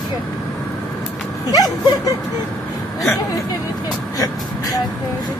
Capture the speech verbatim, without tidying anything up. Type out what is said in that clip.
Tiga. One, two, three.